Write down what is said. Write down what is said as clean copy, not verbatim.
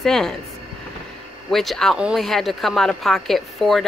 Which I only had to come out of pocket $4.